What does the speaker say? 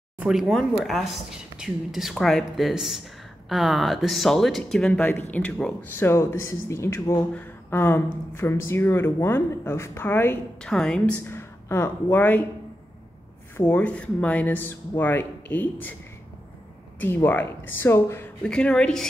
41, we're asked to describe this the solid given by the integral. So this is the integral from 0 to 1 of pi times y fourth minus y8 dy. So we can already see